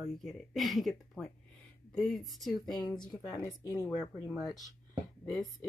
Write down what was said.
You get it. You get the point. These two things, you can find this anywhere pretty much. This